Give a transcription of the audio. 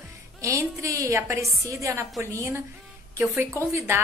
Entre Aparecida e Anapolina, que eu fui convidada.